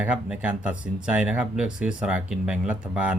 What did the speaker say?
นะครับในการตัดสินใจนะครับเลือกซื้อสลากกินแบ่งรัฐบาล